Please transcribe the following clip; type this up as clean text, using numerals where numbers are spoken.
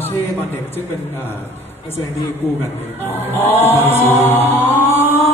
เช่ตอนเด็กซึ่งเป็นนักแสดงที่คู่กันใน อ๋อ